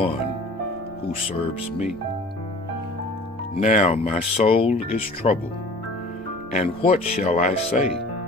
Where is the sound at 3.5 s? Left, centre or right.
Left.